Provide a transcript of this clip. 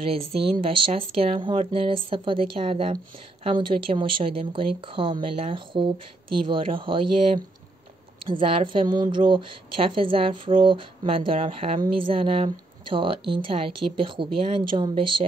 رزین و 60 گرم hardener استفاده کردم. همونطور که مشاهده می‌کنید کاملا خوب دیواره های ظرفمون رو، کف ظرف رو من دارم هم می‌زنم تا این ترکیب به خوبی انجام بشه.